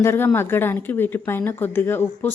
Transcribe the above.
తొందరగా మగ్గడానికి వీటిపైన కొద్దిగా ఉప్పు,